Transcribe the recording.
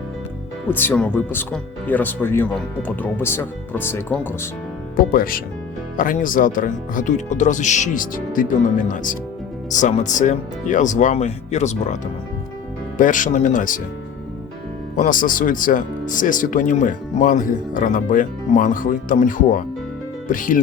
У цьому випуску я розповім вам у подробицях про цей конкурс. По-перше, організатори готують одразу 6 типів номінацій. Саме це я з вами і розбиратиму. Перша номінація. Вона стосується всесвіту аніме, манги, ранобе, манхви та маньхуа.